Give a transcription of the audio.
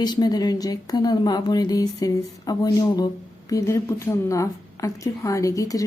Geçmeden önce kanalıma abone değilseniz abone olup bildirim butonunu aktif hale getirir.